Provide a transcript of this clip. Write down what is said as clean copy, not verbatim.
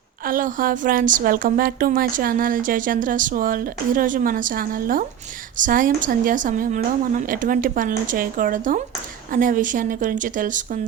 Hello hi friends, welcome back to my channel Jayachandra's world. ఈరోజు మన ఛానల్లో సాయం సంధ్యా సమయంలో మనం ఎటువంటి పనులు చేయకూడదు అనే విషయాన్ని గురించి తెలుసుకుందాం.